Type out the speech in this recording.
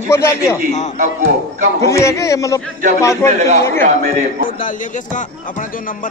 को डाल दिया। अब वो कम हो फिर ये है कि मतलब जब लिखने लगा खुदा मेरे डाल दिया जिसका अपना जो नंबर।